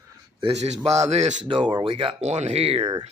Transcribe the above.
This is by this door. We got one here.